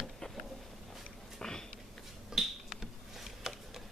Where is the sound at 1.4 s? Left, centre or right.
Centre.